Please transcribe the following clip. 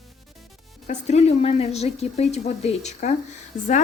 В каструлі у мене вже кипить водичка.